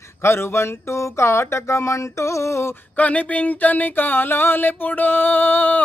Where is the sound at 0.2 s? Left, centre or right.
Left.